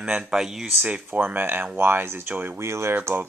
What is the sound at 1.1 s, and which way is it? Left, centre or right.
Speech, right.